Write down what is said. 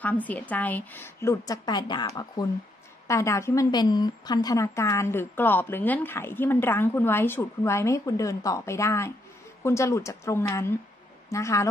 ความเสียใจ หลุดจากแปดดาบอะคุณแปดดาบที่มันเป็นพันธนาการหรือกรอบหรือเงื่อนไขที่มันรั้งคุณไว้ฉุดคุณไว้ไม่ให้คุณเดินต่อไปได้ คุณจะหลุดจากตรงนั้น นะคะ